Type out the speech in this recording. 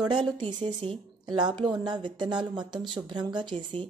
తొడాలు తీసేసి లోపల ఉన్న విత్తనాలు మొత్తం శుభ్రంగా చేసి.